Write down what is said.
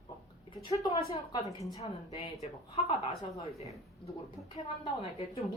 막 이렇게 출동하시는 것까지는 괜찮은데 이제 막 화가 나셔서 이제 누구를 폭행한다거나 이렇게 좀.